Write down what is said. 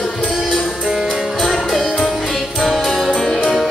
ก็คืนให้เขา